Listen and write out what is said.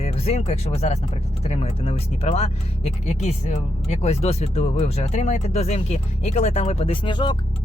Взимку, якщо ви зараз, наприклад, отримуєте навесні права, якогось досвіду ви вже отримаєте до зимки, і коли там випаде сніжок,